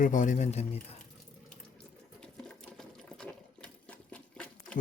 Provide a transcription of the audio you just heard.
버리면 됩니다.